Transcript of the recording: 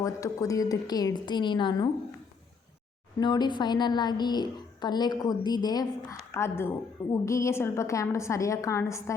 ಹೊತ್ತು ಕುದಿಯೋದಕ್ಕೆ ಇಡ್ತೀನಿ ನಾನು. ನೋಡಿ, ಫೈನಲ್ಲಾಗಿ ಪಲ್ಯ ಕುದ್ದಿದೆ. ಅದು ಉಗ್ಗಿಗೆ ಸ್ವಲ್ಪ ಕ್ಯಾಮ್ರಾ ಸರಿಯಾಗಿ ಕಾಣಿಸ್ತಾ.